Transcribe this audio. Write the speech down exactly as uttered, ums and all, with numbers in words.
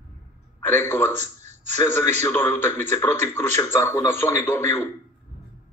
Rekovac, sve zavisi od ove utakmice protiv Kruševca. Ako nas oni dobiju,